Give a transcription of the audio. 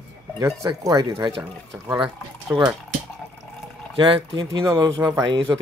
你要再过来一点才讲，讲话来，坐过来。现在听听众都说反映说。